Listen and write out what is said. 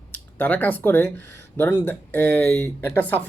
তারা কাজ করে, ধরেন এই একটা।